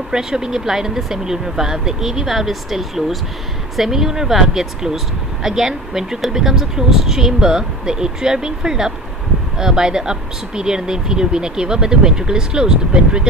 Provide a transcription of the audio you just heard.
Pressure being applied on the semilunar valve. The AV valve is still closed. Semilunar valve gets closed. Again, ventricle becomes a closed chamber. The atria are being filled up by the up superior and the inferior vena cava, but the ventricle is closed. The ventricle